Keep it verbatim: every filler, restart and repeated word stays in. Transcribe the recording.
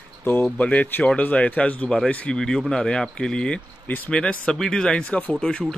तो बड़े अच्छे ऑर्डर्स आए थे, आज दोबारा इसकी वीडियो बना रहे हैं आपके लिए। इसमें ना सभी डिज़ाइंस का फ़ोटोशूट।